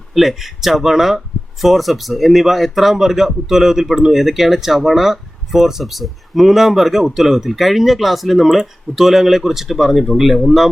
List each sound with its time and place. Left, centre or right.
0.1 s speech: centre